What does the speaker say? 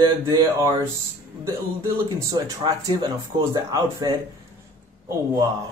They're looking so attractive, and of course the outfit. Oh wow.